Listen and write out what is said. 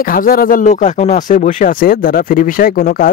হাজার হাজার লোক এখন আছে, বসে আছে, যারা ফ্রি ভিসায় কোনো কাজ।